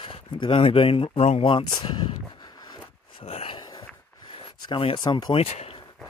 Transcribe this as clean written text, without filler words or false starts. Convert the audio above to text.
I think they've only been wrong once. So it's coming at some point.